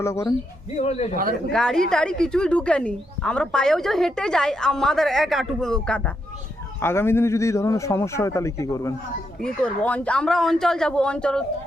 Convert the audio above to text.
করেন? গাড়ি টাড়ি কিছুই ঢুকেনি, আমরা পায়েও যে হেঁটে যাই আমাদের এক আঁটু কাদা। আগামী দিনে যদি এই ধরনের সমস্যা হয় তাহলে কি করবেন? কি করবো, আমরা অঞ্চল যাব, অঞ্চল।